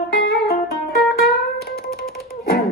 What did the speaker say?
(no speech)